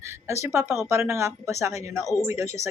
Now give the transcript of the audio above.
Tapos yung papa ko, parang nangako pa sa akin yun na uuwi daw siya sa